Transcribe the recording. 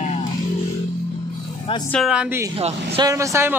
Sir Randy. Oh, sir, ano masasabi mo?